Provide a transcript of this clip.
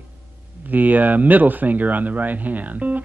The middle finger on the right hand.